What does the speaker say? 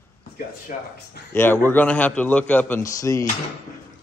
It's got shocks. Yeah, we're going to have to look up and see.